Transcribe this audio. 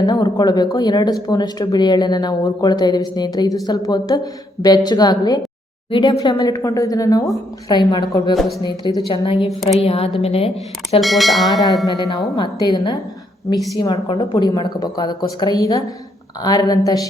ಹುರ್ಕೊಳ್ಬೇಕು. 2 ಸ್ಪೂನಷ್ಟು ಬಿಳಿ ಎಳ್ಳನ್ನು ನಾವು ಹುರ್ಕೊಳ್ತಾ ಇದ್ದೀವಿ ಸ್ನೇಹಿತರೆ. ಇದು ಸ್ವಲ್ಪ ಹೊತ್ತು ಬೆಚ್ಚಗಾಗಲಿ. ಮೀಡಿಯಮ್ ಫ್ಲೇಮಲ್ಲಿ ಇಟ್ಕೊಂಡು ಇದನ್ನು ನಾವು ಫ್ರೈ ಮಾಡ್ಕೊಳ್ಬೇಕು ಸ್ನೇಹಿತರೆ. ಇದು ಚೆನ್ನಾಗಿ ಫ್ರೈ ಆದಮೇಲೆ, ಸ್ವಲ್ಪ ಹೊತ್ತು ಆರಾದಮೇಲೆ ನಾವು ಮತ್ತೆ ಇದನ್ನು ಮಿಕ್ಸಿ ಮಾಡಿಕೊಂಡು ಪುಡಿ ಮಾಡ್ಕೋಬೇಕು. ಅದಕ್ಕೋಸ್ಕರ ಈಗ ಆರಿದಂಥ.